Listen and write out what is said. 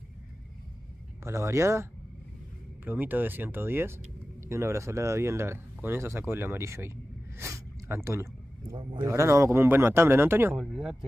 Para la variada, plomito de 110 y una brazolada bien larga. Con eso sacó el amarillo ahí. Antonio. Y ahora nos vamos a comer un buen matambre, ¿no, Antonio? Olvídate.